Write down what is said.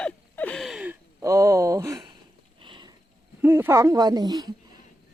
โอ้ มือพองวะนี่